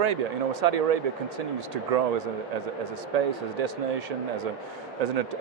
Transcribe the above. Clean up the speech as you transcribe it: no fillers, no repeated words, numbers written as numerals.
Arabia, you know, Saudi Arabia continues to grow as a space, as a destination, as an